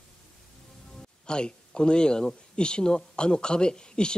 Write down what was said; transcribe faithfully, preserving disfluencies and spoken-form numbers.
はい、この映画の石のあの壁、石。